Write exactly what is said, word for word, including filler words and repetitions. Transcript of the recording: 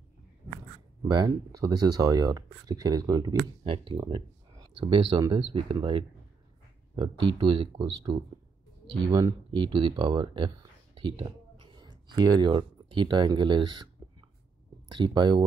band. So this is how your friction is going to be acting on it. So based on this, we can write your T two is equals to T one e to the power f theta. Here your theta angle is three pi over